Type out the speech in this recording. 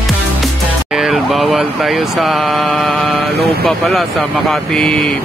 Bawal tayo sa loob pa pala sa Makati.